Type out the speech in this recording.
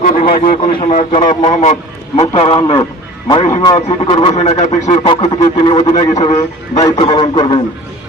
বিভাগীয় কমিশনার জনাব মোহাম্মদ মুক্তার Ahmed. Mymensingh city corporation একাদশের পক্ষ থেকে তিনি অধিনায়ক হিসেবে দায়িত্ব পালন করবেন।